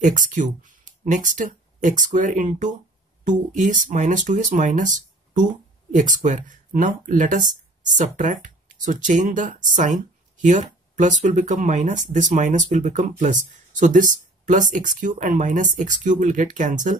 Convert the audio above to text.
X cube. Next, x square into 2 is minus 2 is minus 2x square. Now let us subtract. So change the sign here, plus will become minus, this minus will become plus. So this plus x cube and minus x cube will get cancelled.